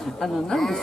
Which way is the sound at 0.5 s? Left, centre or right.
Centre.